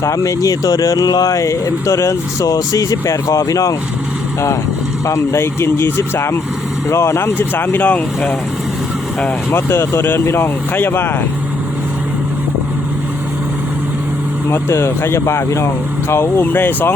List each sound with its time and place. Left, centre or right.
0.0 s speech: left
5.0 s speech: left
7.3 s speech: left
9.5 s speech: left
10.8 s speech: left
14.7 s speech: left
16.5 s speech: left